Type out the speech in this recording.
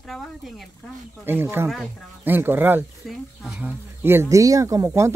Trabaja en el campo. En el campo, en el corral. Sí. Ajá. ¿Y el día, como cuánto?